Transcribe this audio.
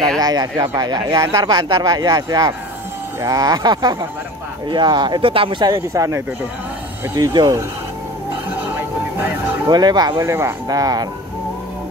Ya, siap Pak. Ya, ntar Pak, ya siap. Ya. Ya, itu tamu saya di sana itu tuh. Baju hijau. Boleh Pak, boleh Pak. Ntar.